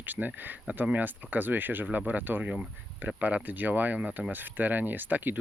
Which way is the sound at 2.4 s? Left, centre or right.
Centre.